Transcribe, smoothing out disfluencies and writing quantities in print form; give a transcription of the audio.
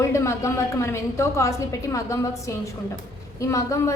Old మగ్గం work మనం ఎంతో కాస్ట్లీ పెట్టి మగ్గం వర్క్స్ చేయించుకుంటాం. ఈ మగ్గం.